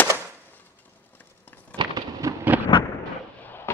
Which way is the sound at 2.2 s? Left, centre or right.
Right.